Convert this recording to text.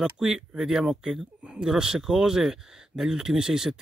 Da qui vediamo che grosse cose dagli ultimi 6-7